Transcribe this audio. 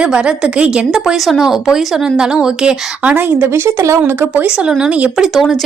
வரத்துக்கு எந்த பொய் சொன்னிருந்தாலும் ஓகே, ஆனா இந்த விஷயத்துல உனக்கு பொய் சொல்லணும்னு எப்படி தோணுச்சு?